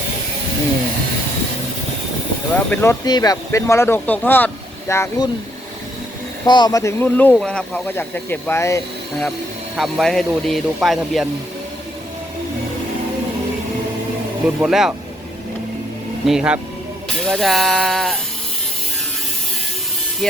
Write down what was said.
นี่ แต่ว่าเป็นรถที่แบบเป็นมรดกตกทอดจากรุ่น พ่อมาถึงรุ่นลูกนะครับ เขาก็อยากจะเก็บไว้นะครับทำไว้ให้ดูดีดูป้ายทะเบียน หลุดหมดแล้ว นี่ครับ นี่ก็จะ เกีย